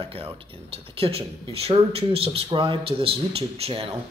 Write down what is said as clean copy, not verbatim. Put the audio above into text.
Back out into the kitchen. Be sure to subscribe to this YouTube channel.